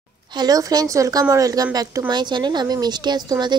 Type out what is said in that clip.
Hello friends, welcome or welcome back to my channel. আমি মিষ্টি, আজ তোমাদের